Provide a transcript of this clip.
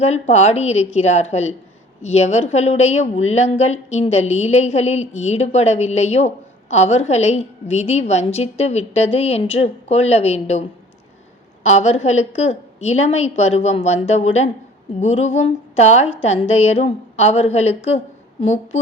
பாடியிருக்கிறார்கள். எவர்களுடைய உள்ளங்கள் இந்த லீலைகளில் ஈடுபடவில்லையோ அவர்களை விதி வஞ்சித்து விட்டது என்று கொள்ள வேண்டும். அவர்களுக்கு இளமைப் பருவம் வந்தவுடன் குருவும் தாய் தந்தையரும் அவர்களுக்கு.